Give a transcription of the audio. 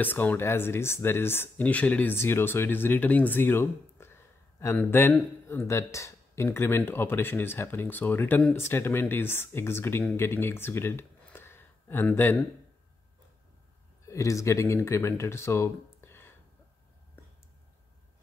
Count as it is, that is initially it is 0, so it is returning 0, and then that increment operation is happening. So return statement is executing, getting executed, and then it is getting incremented. So